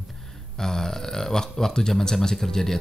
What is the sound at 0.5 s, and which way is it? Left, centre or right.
Speech, centre.